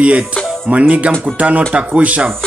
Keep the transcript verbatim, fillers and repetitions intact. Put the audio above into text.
Maniga mkutano takwisha.